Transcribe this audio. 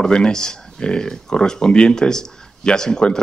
Órdenes correspondientes. Ya se encuentra.